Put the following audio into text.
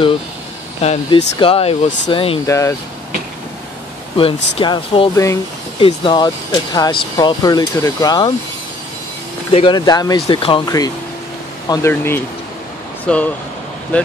And this guy was saying that when scaffolding is not attached properly to the ground, they're gonna damage the concrete underneath. So let's